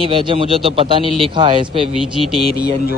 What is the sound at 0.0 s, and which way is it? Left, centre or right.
Speech, right.